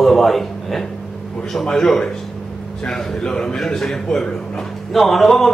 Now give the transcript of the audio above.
Vai, ¿eh? Porque son mayores. O sea, los menores serían pueblos, ¿no? No, no vamos.